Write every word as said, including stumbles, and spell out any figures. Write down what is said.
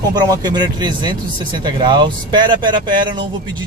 Comprar uma câmera trezentos e sessenta graus. Pera, pera, pera, não vou pedir.